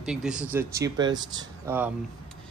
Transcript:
I think this is the cheapest.